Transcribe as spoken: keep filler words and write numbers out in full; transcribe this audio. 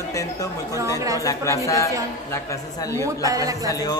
Contento, muy contento. La No, gracias por la clase, invitación. La clase salió, la Muy padre la clase. clase salió.